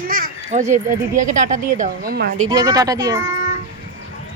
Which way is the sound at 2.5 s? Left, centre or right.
Centre.